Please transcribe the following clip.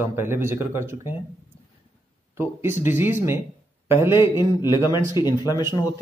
हम पहले भी जिक्र कर चुके हैं। तो इस डिजीज में पहले इन लिगामेंट्स की इन्फ्लेमेशन होती।